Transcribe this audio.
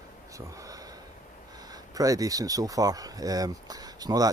So pretty decent so far. It's not that